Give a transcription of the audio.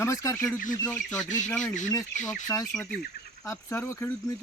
નમસ્કાર ખેડૂત મિત્રો, ચૌધરી પ્રવીણ, વિમેશ ક્રોપ સાયન્સ વતી આપ સર્વ ખેડૂત મિત્રો.